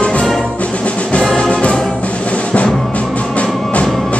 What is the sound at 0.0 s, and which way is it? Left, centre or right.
Music, left.